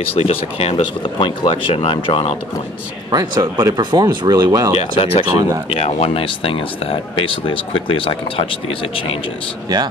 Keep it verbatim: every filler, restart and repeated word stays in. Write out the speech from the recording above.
Basically just a canvas with a point collection, and I'm drawing out the points. Right, so, but it performs really well. Yeah, that's actually, that. Yeah, one nice thing is that basically as quickly as I can touch these, it changes. Yeah.